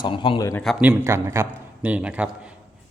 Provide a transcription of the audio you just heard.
2 ห้องเลยนะครับ นี่เหมือนกันนะครับนี่นะครับ